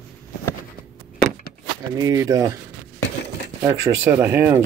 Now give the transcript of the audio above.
I need an extra set of hands.